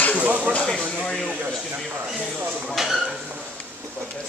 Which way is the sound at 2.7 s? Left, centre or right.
Centre.